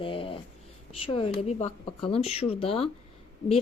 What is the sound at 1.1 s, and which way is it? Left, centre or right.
Speech, left.